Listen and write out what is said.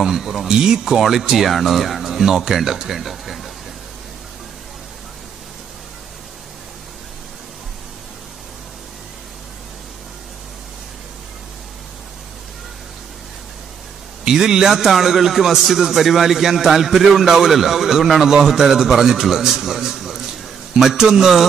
ഈ ക്വാളിറ്റിയാണ് നോക്കേണ്ടത്. ഇതില്ലാത്ത ആളുകൾക്ക് മസ്ജിദ് പരിപാലിക്കാൻ താല്പര്യം ഉണ്ടാവില്ലല്ലോ. അതുകൊണ്ടാണ് അല്ലാഹു തആല അത് പറഞ്ഞിട്ടുള്ളത്. മറ്റൊന്ന്,